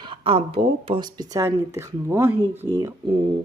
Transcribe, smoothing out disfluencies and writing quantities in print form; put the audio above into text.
Або по спеціальній технології у